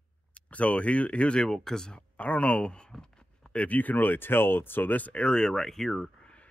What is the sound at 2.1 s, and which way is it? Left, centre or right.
Speech, left.